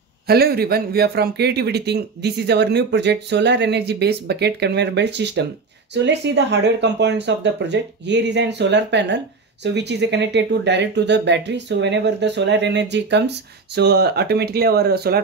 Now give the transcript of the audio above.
Hello everyone, we are from Creativity Thing. This is our new project, Solar Energy Based Bucket Conveyor Belt System. So let's see the hardware components of the project. Here is a solar panel, so which is connected to direct to the battery. So whenever the solar energy comes, so automatically our solar